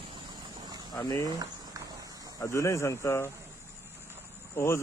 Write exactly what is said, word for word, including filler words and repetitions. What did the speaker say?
आमी अजुनय सांगता हो.